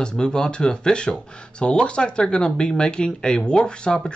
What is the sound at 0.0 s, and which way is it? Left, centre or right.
Speech, left.